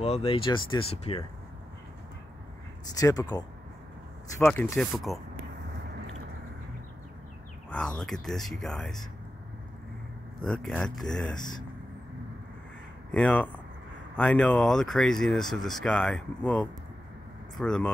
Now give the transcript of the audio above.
Well, they just disappear. It's typical. It's fucking typical. Wow, look at this, you guys. Look at this. You know, I know all the craziness of the sky. Well, for the most.